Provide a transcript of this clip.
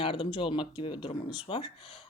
Yardımcı olmak gibi bir durumunuz var.